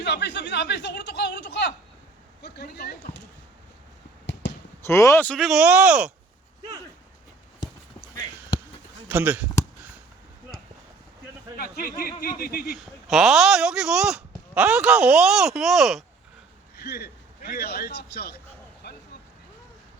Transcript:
민호 앞에 있어, 민호 앞에 있어. 오른쪽 가, 오른쪽 가. Good 수비 good. 반대. 야, 뒤, 뒤, 뒤, 뒤, 뒤, 뒤. 아, 여기 good. 아까 오 good. 그의 알 집착.